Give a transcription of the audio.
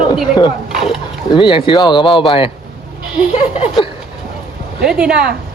มณ์ดีไปก่อน มีอย่างสีเว้าก็เว้าไป เฮ้ยตีน่า.